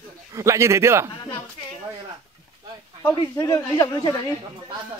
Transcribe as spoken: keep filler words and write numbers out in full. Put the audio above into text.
Lại như thế tiếp à? Không đi, đi, đi dọc lên trên này đi.